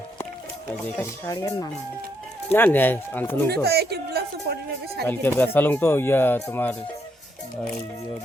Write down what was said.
এই যে এখানে। শাড়ি আর না। না নেয় আনছিলুম তো, কালকে বেচালুম তো ইয়া তোমার।